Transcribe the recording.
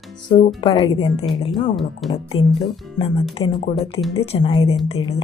ಸೂಪರಾಗಿದೆ ಅಂತ ಹೇಳಿದ್ಲು. ಅವಳು ಕೂಡ ತಿಂದಳು. ನಮ್ಮ ಅತ್ತೆನೂ ಕೂಡ ತಿಂದು ಚೆನ್ನಾಗಿದೆ ಅಂತ ಹೇಳಿದ್ರು.